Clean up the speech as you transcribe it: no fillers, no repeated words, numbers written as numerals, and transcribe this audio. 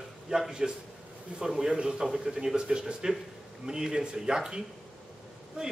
Jakiś jest, informujemy, że został wykryty niebezpieczny skrypt, mniej więcej jaki. No i